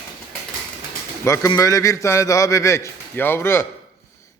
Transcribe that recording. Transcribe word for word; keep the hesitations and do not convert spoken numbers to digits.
Bakın böyle bir tane daha bebek. Yavru.